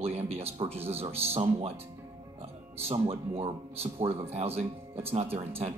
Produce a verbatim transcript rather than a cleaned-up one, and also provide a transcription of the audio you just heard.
M B S purchases are somewhat, uh, somewhat more supportive of housing. That's not their intent.